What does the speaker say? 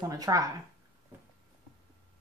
Want to try.